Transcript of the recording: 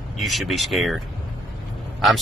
You should be scared. I'm